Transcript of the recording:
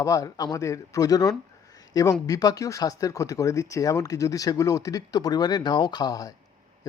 খাবার আমাদের প্রজনন এবং বিপাকীয় স্বাস্থ্যের ক্ষতি করে দিচ্ছে, এমনকি যদি সেগুলো অতিরিক্ত পরিমাণে নাও খাওয়া হয়।